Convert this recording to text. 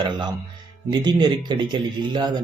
பெறலாம். நிதி நெருக்கடிகள் இல்லாத.